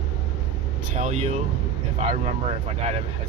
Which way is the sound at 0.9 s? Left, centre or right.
Right.